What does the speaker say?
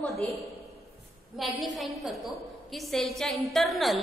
मध्ये मॅग्निफाईंग करतो की सेलच्या इंटरनल.